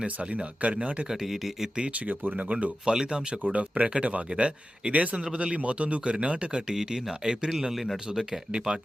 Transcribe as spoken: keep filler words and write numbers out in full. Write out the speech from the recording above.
ಸಾಲಿನ ಕರ್ನಾಟಕ ಟಿಇಟಿ ಇತ್ತೀಚೆಗೆ ಪೂರ್ಣಗೊಂಡು ಫಲಿತಾಂಶ ಕೂಡ ಪ್ರಕಟವಾಗಿದೆ. ಇದೇ ಸಂದರ್ಭದಲ್ಲಿ ಮತ್ತೊಂದು ಕರ್ನಾಟಕ ಟಿಇಟಿಯನ್ನು ಏಪ್ರಿಲ್ನಲ್ಲಿ ನಡೆಸೋದಕ್ಕೆ ಡಿಪಾರ್ಟ್ಮೆಂಟ್.